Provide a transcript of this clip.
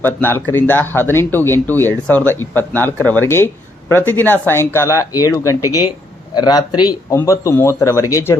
24ರಿಂದ 18/8/2024ರವರೆಗೆ ಪ್ರತಿದಿನ ಸಾಯಂಕಾಲ 7 ಗಂಟೆಗೆ ರಾತ್ರಿ 9:30ರವರೆಗೆ ಜರುಗುತ್ತದೆ.